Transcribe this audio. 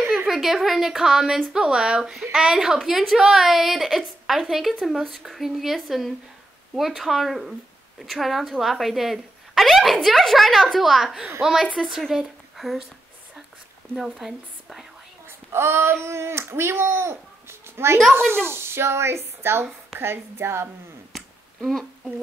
If you forgive her in the comments below, and hope you enjoyed. I think it's the most cringiest and we're try not to laugh. I did. I didn't even do try not to laugh. Well, my sister did. Hers sucks. No offense, by the way. We won't like show ourselves because.